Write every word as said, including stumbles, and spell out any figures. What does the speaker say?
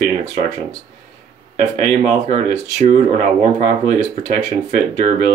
Feeding instructions. If any mouthguard is chewed or not worn properly, its protection, fit, durability.